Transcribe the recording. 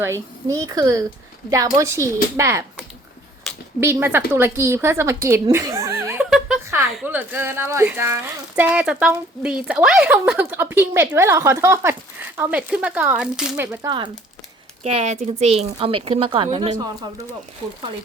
นี่คือ double cheese แบบบินมาจากตุรกีเพื่อจะมากิน สิ่งนี้ขายกูเหลือเกินอร่อยจัง แจ้จะต้องดีใจว้ายเอาพิงเม็ดไว้เหรอ ขอโทษ เอาเม็ดขึ้นมาก่อน พิงเม็ดไว้ก่อน แกจริง ๆ เอาเม็ดขึ้นมาก่อนแป๊บนึง ช้อนเขาดูแบบ good.